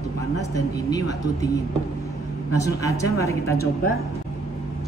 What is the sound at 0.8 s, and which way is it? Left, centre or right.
Speech, centre.